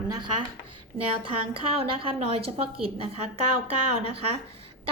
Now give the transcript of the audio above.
นะคะ แนวทางเข้านะคะนอยเฉพาะกิจนะคะ 99 นะคะ